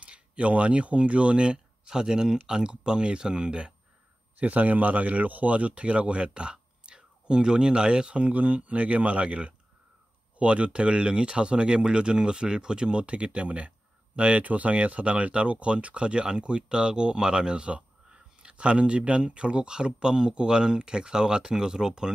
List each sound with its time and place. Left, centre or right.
0.0 s speech: right
1.9 s speech: right
4.4 s speech: right
8.1 s speech: right
12.9 s speech: right